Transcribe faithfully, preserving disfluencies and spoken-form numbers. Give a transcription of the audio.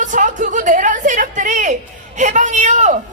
저 극우 내란 세력들이 해방 이후.